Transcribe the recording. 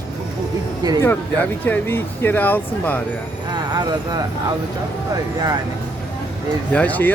Bu iki kere. Yok ya, bir kere, bir iki kere alsın bari ya. Ha, arada alacağız da yani. Ya şeyi.